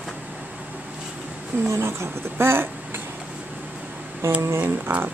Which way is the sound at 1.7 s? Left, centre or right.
Right.